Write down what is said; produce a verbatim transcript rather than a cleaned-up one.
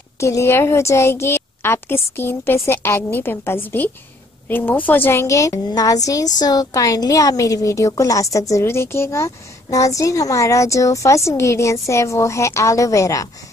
Clear हो जाएगी, आपकी स्किन पे से एक्ने पिंपल्स भी रिमूव हो जाएंगे। नाज़रीन, सो काइंडली आप मेरी वीडियो को लास्ट तक ज़रूर देखिएगा। नाज़रीन, हमारा जो फर्स्ट इंग्रेडिएंट्स है वो है एलोवेरा।